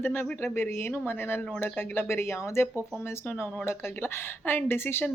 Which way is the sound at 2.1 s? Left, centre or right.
Left.